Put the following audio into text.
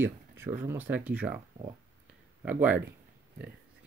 Deixa eu já mostrar aqui já, ó. Aguardem. Né?